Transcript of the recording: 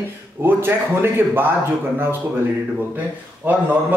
वो चेक होने के बाद जो करना उसको वैलिडेट बोलते हैं। और नॉर्मल।